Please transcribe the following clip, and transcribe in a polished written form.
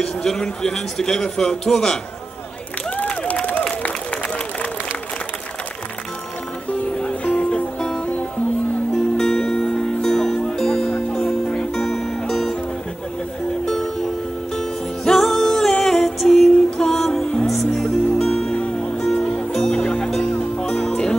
Ladies and gentlemen, put your hands together for Tove. For alle ting kan snu. Det.